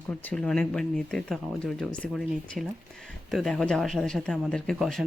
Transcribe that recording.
করছিল অনেকবার নিতে, তো জোর জবরদস্তি করে নিচ্ছিলাম। তো দেখো যাওয়ার সাথে সাথে আমাদেরকে কষানো।